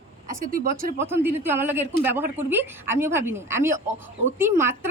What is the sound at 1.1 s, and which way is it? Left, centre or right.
A woman's voice, centre.